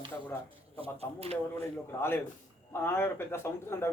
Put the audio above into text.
అంతా కూడా ఇంకా మా తమ్ముళ్ళు ఎవరు కూడా ఇందులోకి రాలేదు. మా నాన్నగారు పెద్ద సముద్రం.